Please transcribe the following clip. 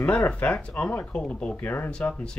Matter of fact, I might call the Bulgarians up and see.